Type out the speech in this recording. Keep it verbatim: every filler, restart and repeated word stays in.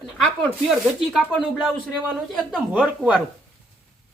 અને આ પણ પ્યોર ગજી કાપડનું બ્લાઉઝ રહેવાનું છે, એકદમ વર્ક વાળું.